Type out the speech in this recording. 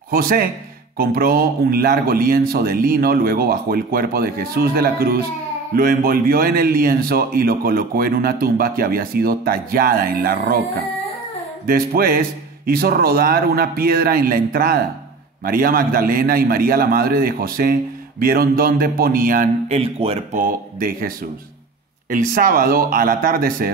José compró un largo lienzo de lino, luego bajó el cuerpo de Jesús de la cruz, lo envolvió en el lienzo y lo colocó en una tumba que había sido tallada en la roca. Después hizo rodar una piedra en la entrada. María Magdalena y María la madre de José vieron dónde ponían el cuerpo de Jesús. El sábado al atardecer,